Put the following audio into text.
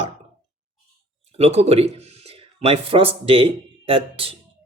লক্ষ্য করি, my first day at.